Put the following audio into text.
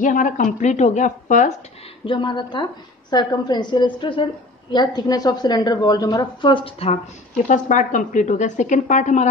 ये हमारा कंप्लीट हो गया। फर्स्ट जो हमारा था सर्कमफ्रेंशियल स्ट्रेस या thickness of cylinder wall जो हमारा फर्स्ट था, ये first part complete हो गया। सेकंड पार्ट हमारा।